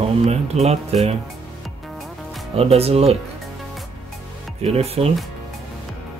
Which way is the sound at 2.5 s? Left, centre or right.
Centre.